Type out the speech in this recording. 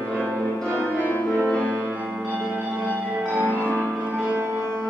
(no speech)